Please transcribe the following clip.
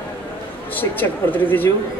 शिक्षक प्रतिनिधिज्यू।